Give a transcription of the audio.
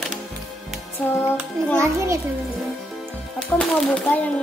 Coklat. Terakhir ya teman-teman. Aku mau buka yang